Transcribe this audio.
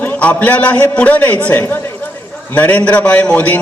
आपल्याला हे पुढे न्यायचंय. नरेंद्रभाई मोदी.